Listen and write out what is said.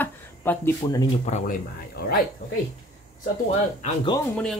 Patdi po na ninyo para walay mahay. Alright, okay. Sa tuang anggong mo.